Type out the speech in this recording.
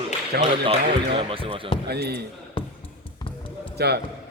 잠깐만요, 맞았다 이렇게 잠깐만요. 말씀하셨는데. 아니, 자.